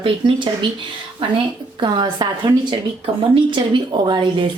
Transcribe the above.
પેટની ચરબી અને સાથળની ચરબી, કમરની ચરબી ઓગાળી દેશે.